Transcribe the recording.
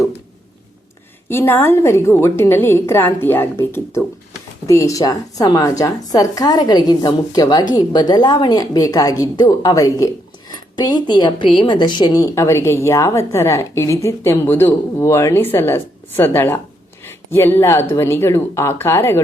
ಈ ನಾಲ್ವರಿಗೂ ಒಟ್ಟಿನಲ್ಲಿ ಕ್ರಾಂತಿಯಾಗಬೇಕಿತ್ತು. ದೇಶ, ಸಮಾಜ, ಸರ್ಕಾರಗಳಿಗಿಂತ ಮುಖ್ಯವಾಗಿ ಬದಲಾವಣೆ ಬೇಕಾಗಿದ್ದು ಅವರಿಗೆ. ಪ್ರೀತಿಯ ಪ್ರೇಮದ ಶನಿ ಅವರಿಗೆ ಯಾವ ಥರ ಹಿಡಿದಿತ್ತೆಂಬುದು ವರ್ಣಿಸಲಸದಳ. ಎಲ್ಲ ಧ್ವನಿಗಳು, ಆಕಾರಗಳು.